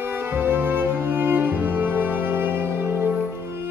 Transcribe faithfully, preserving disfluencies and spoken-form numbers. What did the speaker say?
(no speech)